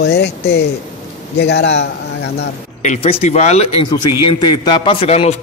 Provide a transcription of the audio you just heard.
Poder llegar a ganar. El festival en su siguiente etapa serán los